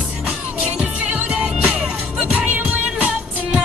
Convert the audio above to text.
Can you feel that? Yeah, we're paying with love tonight.